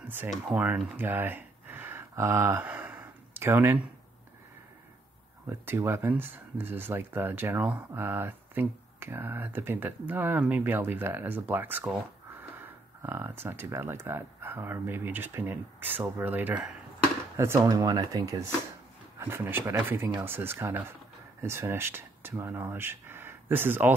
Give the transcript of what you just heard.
Same horn guy. Conan with two weapons. This is like the general. I think to paint that. Maybe I'll leave that as a black skull. It's not too bad like that. Or maybe just paint it silver later. That's the only one I think is unfinished, but everything else is kind of is finished to my knowledge. This is also